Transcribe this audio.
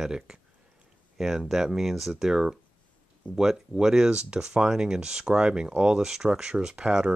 And that means that they're what is defining and describing all the structures, patterns.